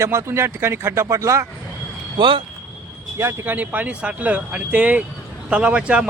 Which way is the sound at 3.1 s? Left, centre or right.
Right.